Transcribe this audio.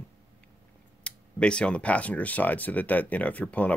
basically on the passenger side, so that you know, if you're pulling up